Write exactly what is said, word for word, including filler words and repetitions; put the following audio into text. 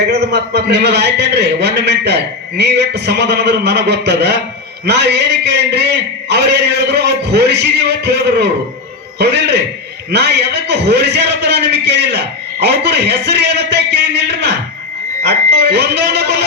ಜಗಳದ ಮತ್ ಮತ್ತೆ. ನಿಮ್ಮದ ಆಯ್ತೇನ್ರಿ? ಒಂದ್ ಮಿನಿಟ್. ನೀವೆಷ್ಟು ಸಮಾಧಾನ ಅಂದ್ರೆ ನನಗ್ ಗೊತ್ತದ. ನಾವ್ ಏನ್ ಕೇಳಿನ್ರಿ, ಅವ್ರ ಏನ್ ಹೇಳಿದ್ರು, ಅವ್ಕ್ ಹೋಲಿಸಿದೀವಿ ಅಂತ ಹೇಳಿದ್ರು ಅವ್ರು, ಹೌದಿಲ್ರಿ? ನಾ ಎದಕ್ ಹೋಲಿಸ್ಯಾರ ಅಂತ ನಾ ನಿಮಗ್ ಕೇಳಿಲ್ಲ. ಅವ್ರ ಹೆಸರು ಏನಂತ ಕೇಳಿನಿಲ್ರಿ ನಾ. ಅಟ್ಟು. ಒಂದೊಂದಕ್ಕೊಂದು.